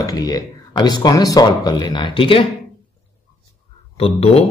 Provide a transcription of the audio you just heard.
रख ली है। अब इसको हमें सॉल्व कर लेना है, ठीक है। तो 2।